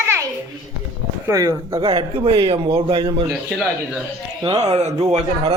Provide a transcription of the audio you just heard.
ટકા હેડ કે ભાઈ, આમ મોડું થાય છે બસ. કેટલા વાગે છે? હા, જો વાંચન.